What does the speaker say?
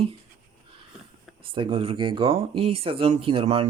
Z tego drugiego i sadzonki normalnie.